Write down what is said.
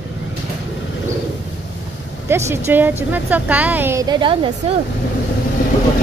Thế thì chơi chúng ta cho cái đây đó nữa sư.